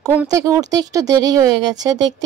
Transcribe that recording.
ঘুম থেকে উঠতে একটু দেরি হয়ে গেছে, দেখতে।